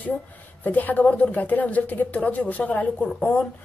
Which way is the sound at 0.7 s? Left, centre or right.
Left.